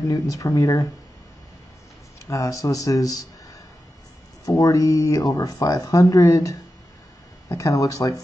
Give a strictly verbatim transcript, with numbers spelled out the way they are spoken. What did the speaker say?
Newtons per meter. Uh, so this is forty over five hundred. That kind of looks like